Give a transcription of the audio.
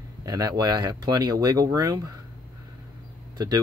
And that way I have plenty of wiggle room to do